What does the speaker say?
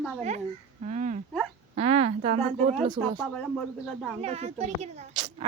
ம். ஆ, அந்த கூட்டில் சுபாஷ். பறிக்கிறதா?